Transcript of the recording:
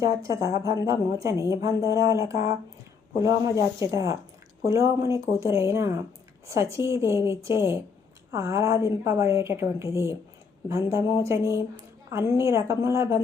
జాచ్యత బంధమోచని బంధురాలక. పులోమజాచ్యత పులోముని కూతురైన శచీదేవిచే ఆరాధింపబడేటటువంటిది. బంధమోచని అన్ని రకముల.